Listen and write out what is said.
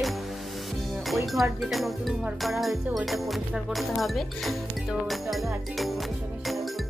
ওই ঘর যেটা নতুন ঘর করা হয়েছে ওইটা পরিষ্কার করতে হবে। তো চলো আজকে তোমাদের সঙ্গে শেয়ার করবো।